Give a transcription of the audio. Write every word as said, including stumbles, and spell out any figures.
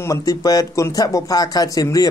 មន្ទីរពេទ្យគន្ធបុប្ផាខេត្តសៀមរាប។